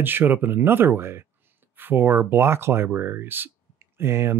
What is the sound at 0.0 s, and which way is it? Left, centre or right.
Speech, right.